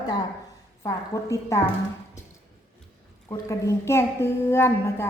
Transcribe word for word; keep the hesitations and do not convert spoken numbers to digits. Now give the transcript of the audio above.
จ้าฝากกดติดตาม กดกระดิ่งแจ้งเตือนนะจ๊ะ